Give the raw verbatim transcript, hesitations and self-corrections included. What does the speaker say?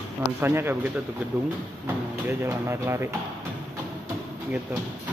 Nuansanya kayak begitu tuh gedung. Nah, dia jalan lari-lari gitu.